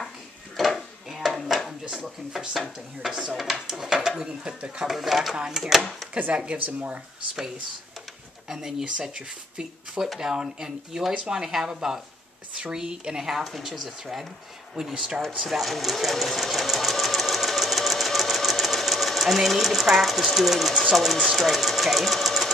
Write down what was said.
And I'm just looking for something here to sew with. Okay, we can put the cover back on here because that gives them more space. And then you set your foot down, and you always want to have about 3.5 inches of thread when you start, so that way the thread doesn't jump off. And they need to practice doing it sewing straight, okay?